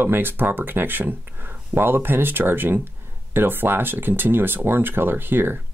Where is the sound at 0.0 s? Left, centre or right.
Right.